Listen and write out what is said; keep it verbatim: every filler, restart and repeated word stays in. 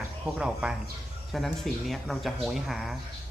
พวกเราไป ฉะนั้นสิ่งนี้เราจะโหยหา